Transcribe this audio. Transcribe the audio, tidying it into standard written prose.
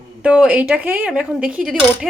তো এইটাকেই আমি এখন দেখি যদি ওঠে।